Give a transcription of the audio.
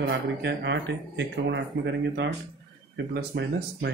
और आखिरी क्या है 8 है, 1 का गुणा 8 में करेंगे तो 8, फिर plus minus minus.